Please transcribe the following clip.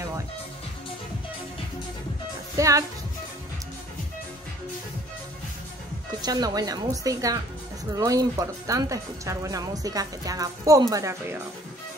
Voy a pasear, escuchando buena música. Es lo importante, escuchar buena música que te haga pum para arriba.